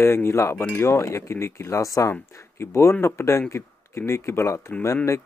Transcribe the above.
Ngi lah ban ïoh ïa kine ki lasam. Ki bun na pdeng kine kiba la tymmen ne.